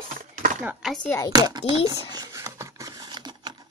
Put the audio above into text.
Now, I see I get these.